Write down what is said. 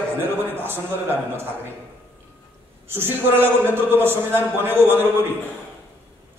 भनेर पनि भाषण गरेर हामी नथाक्ने, सुशील कोइरालाको नेतृत्वमा संविधान बनेको भनेर पनि।